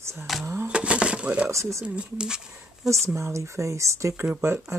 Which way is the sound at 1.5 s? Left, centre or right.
Right.